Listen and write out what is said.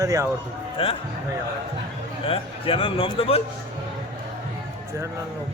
નથી આવડતું. હે? નહીં આવડતું. હે, ચેનલ નામ તો બોલ. ચેનલનું.